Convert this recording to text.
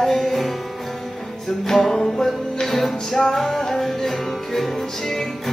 สมองมันลืมช้าดึงขึ้นชี